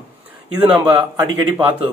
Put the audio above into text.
இது நம்ம அடிக்கடி பார்த்து.